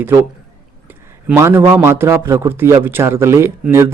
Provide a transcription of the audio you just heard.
ಮಾನವ ಮಾತ್ರ ಪ್ರಕೃತಿಯ ವಿಚಾರದಲ್ಲಿ.